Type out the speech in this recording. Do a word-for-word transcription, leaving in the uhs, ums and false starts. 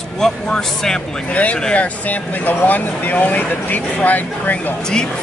What we're sampling here today. Today we are sampling the one, the only, the deep fried Kringle. Deep